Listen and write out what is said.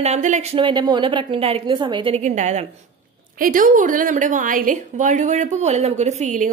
രണ്ടാമത്തെ ലക്ഷണം എൻ്റെ മോനെ പ്രഗ്നന്റ് ആയിരിക്കുന്ന സമയത്ത് എനിക്ക് ഉണ്ടായതാണ്. ഏറ്റവും കൂടുതൽ നമ്മുടെ വായിൽ വഴുവഴുപ്പ് പോലെ നമുക്കൊരു ഫീലിംഗ്.